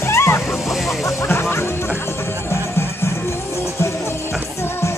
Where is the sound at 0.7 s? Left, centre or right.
Centre.